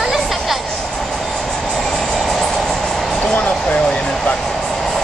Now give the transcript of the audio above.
No la sacaron. ¿Cómo nos fue hoy en el parque?